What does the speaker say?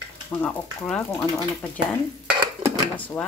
Mga okra, kung ano-ano pa dyan. Panglaswa.